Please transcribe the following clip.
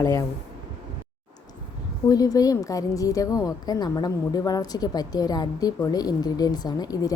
കളയാവൂ. ഉലുവയും കരിഞ്ജീരകവും ഒക്കെ നമ്മുടെ മുടി വളർച്ചയ്ക്ക് പറ്റിയ ഒരു അടിപൊളി ഇൻഗ്രീഡിയൻസ് ആണ്. ഇത്.